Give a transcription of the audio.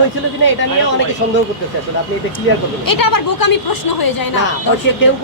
হয়েছিল কিনা এটা নিয়ে অনেকে সন্দেহ করতেছে, আসলে আপনি এটা ক্লিয়ার করবেন। এটা আবার বোকামি প্রশ্ন হয়ে যায় না? না, কেউ।